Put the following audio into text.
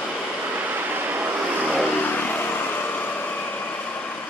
(no speech)